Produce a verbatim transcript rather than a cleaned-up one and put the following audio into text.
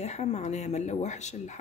معناها ما نلوحش اللحم.